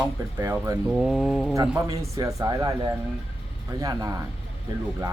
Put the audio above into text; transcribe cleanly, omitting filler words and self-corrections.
เป็นแปลวเพิ่น โอ้ กันบ่มีเสือสายลายแรงพญานาคเป็นลูกหลาน